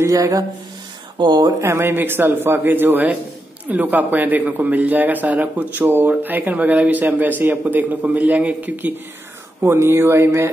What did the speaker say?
जाएगा। और MI mix alpha के जो है लुक आपको यहाँ देखने को मिल जाएगा सारा कुछ, और आइकन वगैरह भी सेम वैसे ही आपको देखने को मिल जाएंगे, क्योंकि वो न्यू UI में।